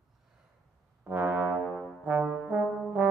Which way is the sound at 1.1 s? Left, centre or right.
Right.